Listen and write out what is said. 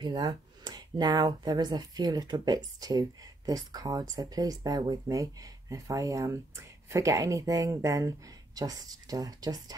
Now there is a few little bits to this card, so please bear with me. If I forget anything, then just